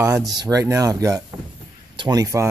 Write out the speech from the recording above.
Right now I've got 25.